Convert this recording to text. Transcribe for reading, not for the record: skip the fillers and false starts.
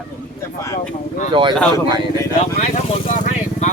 จอยใหม่นะครับ ดอกไม้ทั้งหมดก็ให้